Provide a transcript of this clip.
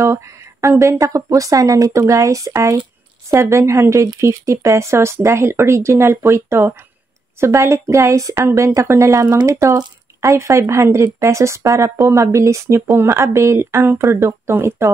Ang benta ko po sana nito guys ay 750 pesos dahil original po ito. Subalit guys, ang benta ko na lamang nito ay 500 pesos para po mabilis nyo pong ma-avail ang produktong ito.